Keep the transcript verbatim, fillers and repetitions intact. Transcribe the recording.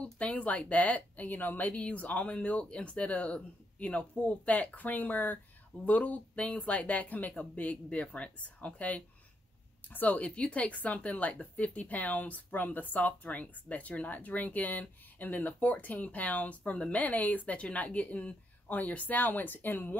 Things like that, and you know, maybe use almond milk instead of, you know, full fat creamer. Little things like that can make a big difference, okay? So if you take something like the fifty pounds from the soft drinks that you're not drinking, and then the fourteen pounds from the mayonnaise that you're not getting on your sandwich in